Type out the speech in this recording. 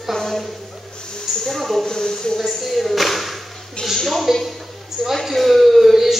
Etc. Donc il faut rester vigilant, mais c'est vrai que les